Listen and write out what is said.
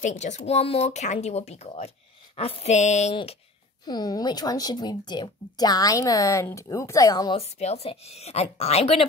Think just one more candy would be good. I think, which one should we do? Diamond. Oops, I almost spilled it. And I'm going to